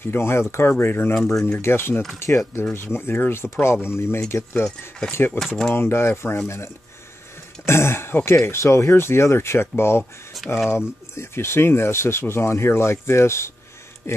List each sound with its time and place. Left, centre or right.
0.0 s speech: left
1.1 s speech: centre
1.6 s speech: left
2.1 s speech: left
2.7 s speech: left
10.4 s speech: centre
11.1 s speech: left
14.0 s a sound: left